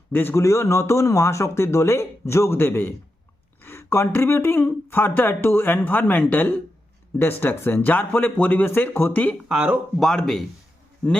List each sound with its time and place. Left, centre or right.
0.1 s speech: left
10.0 s speech: centre